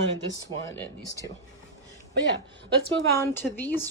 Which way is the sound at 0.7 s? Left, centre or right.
Centre.